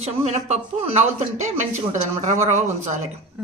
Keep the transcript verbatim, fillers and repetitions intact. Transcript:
కొంచెం మినపప్పు నవ్వుతుంటే మంచిగా ఉంటుంది అనమాట. రవ్వ రవ్వ ఉంచాలి.